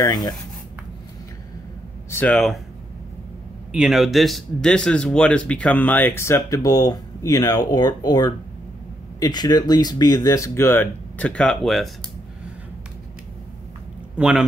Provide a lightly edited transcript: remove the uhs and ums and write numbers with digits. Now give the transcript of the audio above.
It. So, you know, this is what has become my acceptable, you know, or it should at least be this good to cut with when I'm